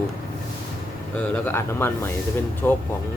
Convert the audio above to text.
แล้วก็อัดน้ำมันใหม่จะเป็นโช้คของ